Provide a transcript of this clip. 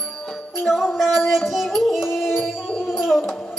น้องนั้นที่นี้